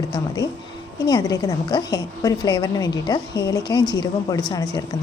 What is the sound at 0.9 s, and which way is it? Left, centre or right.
A woman's voice, centre.